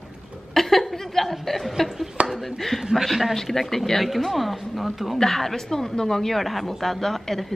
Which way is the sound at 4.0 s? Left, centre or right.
Centre.